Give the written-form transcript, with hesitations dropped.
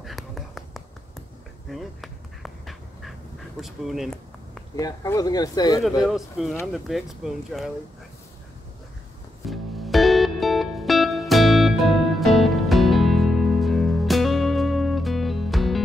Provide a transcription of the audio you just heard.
Hmm? We're spooning. Yeah, I wasn't gonna say it. You're the little spoon. I'm the big spoon, Charlie.